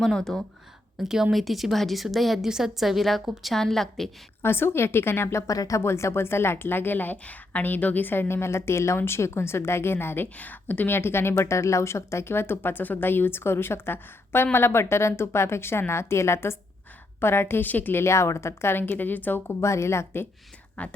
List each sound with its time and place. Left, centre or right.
0.0 s speech: centre
0.9 s a woman's voice: centre
4.4 s a woman's voice: left
5.4 s a woman's voice: left
10.3 s a woman's voice: left
17.7 s a woman's voice: left
18.0 s speech: left
18.7 s a woman's voice: left
19.5 s speech: left
20.8 s speech: left